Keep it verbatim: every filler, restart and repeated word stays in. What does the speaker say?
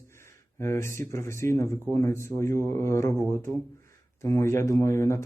Е, Всі професійно виконують свою е, роботу. Тому я думаю, на